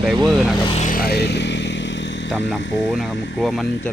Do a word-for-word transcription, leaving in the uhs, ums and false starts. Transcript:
Driver นะครับไอ ทำน้ำปูนะครับกลัวมันจะ